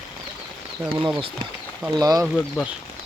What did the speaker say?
এমন অবস্থা। আল্লাহু আকবার।